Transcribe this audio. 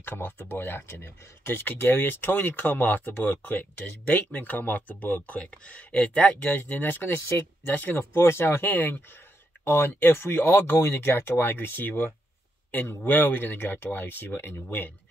Come off the board after them? Does Kadarius Toney come off the board quick? Does Bateman come off the board quick? If that does, then that's going to force our hand on if we are going to draft a wide receiver and where are we going to draft a wide receiver and when.